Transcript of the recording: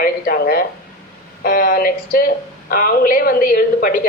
பழகிட்டாங்க. நெக்ஸ்ட்டு அவங்களே வந்து எழுந்து படிக்க.